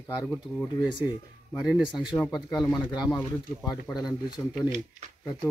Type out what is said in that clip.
Car గుర్తుకు vote వేసి మరిన్ని సంక్షేమ పథకాలు మన గ్రామ అభివృద్ధికి పాటుపడాలనే ఉద్దేశంతో ప్రతి.